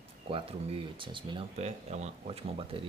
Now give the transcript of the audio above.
4.800 mAh, é uma ótima bateria.